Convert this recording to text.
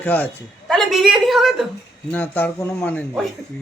লেখা আছে। তাহলে বিরিয়ানি হবে তো? না, তার কোনো মানে নেই।